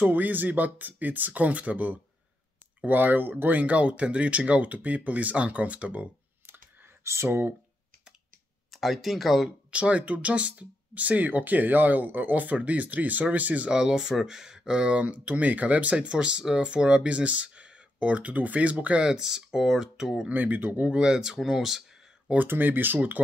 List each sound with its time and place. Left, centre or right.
0.0 s speech: right
7.2 s speech: right
8.7 s speech: centre
9.7 s speech: right
13.7 s speech: centre
19.0 s speech: centre
20.2 s speech: right
20.8 s speech: centre
22.5 s speech: right